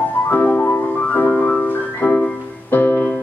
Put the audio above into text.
(no speech)